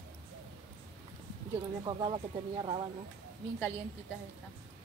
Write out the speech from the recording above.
Yo no me acordaba que tenía rábano. Bien calientitas están.